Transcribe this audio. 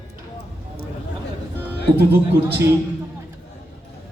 উপভোগ করছি।